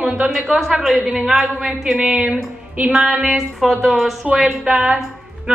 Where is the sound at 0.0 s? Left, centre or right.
Right.